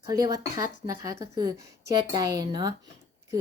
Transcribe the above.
เขาเรียกว่า trust นะคะ ก็คือเชื่อใจเนาะ